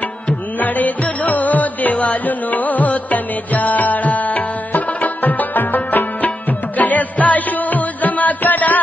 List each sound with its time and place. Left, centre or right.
0.3 s music: left